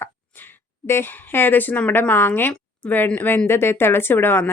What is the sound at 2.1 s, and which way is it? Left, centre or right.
A woman's voice, left.